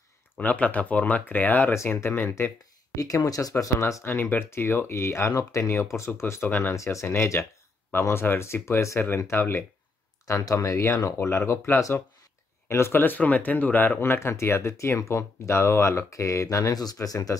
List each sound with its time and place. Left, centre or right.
0.4 s speech: left
3.3 s speech: left
4.0 s speech: left
10.2 s speech: left
11.1 s speech: left
13.0 s speech: left
14.3 s speech: left